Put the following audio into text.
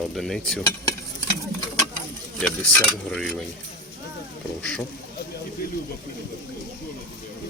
Одиницю 50 гривень. Прошу.